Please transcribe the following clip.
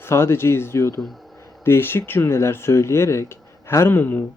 Sadece izliyordum. Değişik cümleler söyleyerek her mumu